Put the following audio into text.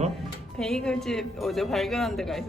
베이글집 어제 발견한 데가 있어.